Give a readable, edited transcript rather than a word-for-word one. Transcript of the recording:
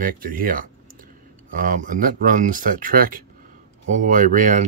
Connected here, and that runs that track all the way round.